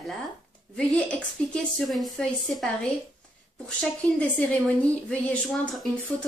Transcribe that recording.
Voilà. Veuillez expliquer sur une feuille séparée. Pour chacune des cérémonies, veuillez joindre une photo.